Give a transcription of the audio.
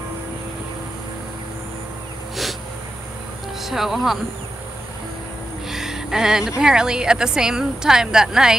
So, and apparently at the same time that night,